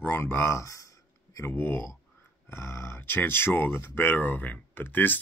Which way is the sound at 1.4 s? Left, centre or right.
Left.